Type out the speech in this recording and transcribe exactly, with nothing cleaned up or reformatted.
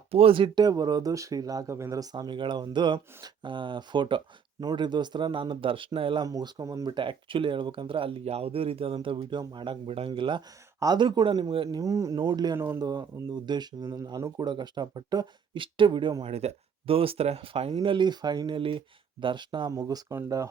ಅಪೋಸಿಟ್ಟೇ ಬರೋದು ಶ್ರೀ ರಾಘವೇಂದ್ರ ಸ್ವಾಮಿಗಳ ಒಂದು ಫೋಟೋ. ನೋಡಿರಿ ದೋಸ್ತರ, ನಾನು ದರ್ಶನ ಎಲ್ಲ ಮುಗಿಸ್ಕೊಂಬಂದ್ಬಿಟ್ಟೆ. ಆ್ಯಕ್ಚುಲಿ ಹೇಳ್ಬೇಕಂದ್ರೆ ಅಲ್ಲಿ ಯಾವುದೇ ರೀತಿಯಾದಂಥ ವೀಡಿಯೋ ಮಾಡೋಕೆ ಬಿಡೋಂಗಿಲ್ಲ. ಆದರೂ ಕೂಡ ನಿಮಗೆ ನಿಮ್ಮ ನೋಡಲಿ ಅನ್ನೋ ಒಂದು ಒಂದು ಉದ್ದೇಶದಿಂದ ನಾನು ಕೂಡ ಕಷ್ಟಪಟ್ಟು ಇಷ್ಟೇ ವಿಡಿಯೋ ಮಾಡಿದೆ ದೋಸ್ತರೆ. ಫೈನಲಿ ಫೈನಲಿ ದರ್ಶನ ಮುಗಿಸ್ಕೊಂಡು.